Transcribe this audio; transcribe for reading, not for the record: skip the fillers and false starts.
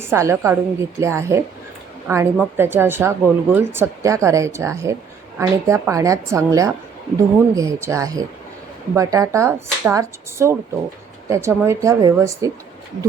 सालं काढून घेतल्या आहेत आणि मग त्याच्या अशा गोल गोल चकत्या करायच्या आहेत आणि त्या पाण्यात चांगल्या धुवून घ्यायच्या आहेत. बटाटा स्टार्च सोडतो, त्याच्यामुळे त्या व्यवस्थित.